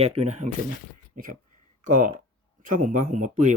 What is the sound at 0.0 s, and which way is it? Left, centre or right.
Speech, right.